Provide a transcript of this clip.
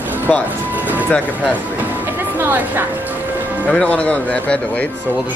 But it's at capacity. It's a smaller shop. And we don't want to go to that bad to wait, so we'll just